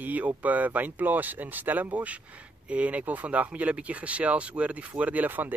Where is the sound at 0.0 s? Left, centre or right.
Right.